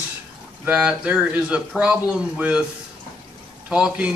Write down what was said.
That there is a problem with talking.